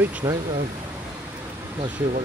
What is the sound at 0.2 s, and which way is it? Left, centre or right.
Speech, right.